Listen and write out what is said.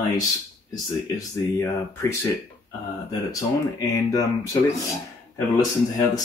Is the preset that it's on, and so let's have a listen to how this